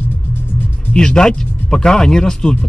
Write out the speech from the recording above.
И ждать, пока они растут.